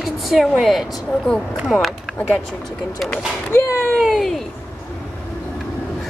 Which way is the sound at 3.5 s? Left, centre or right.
Left.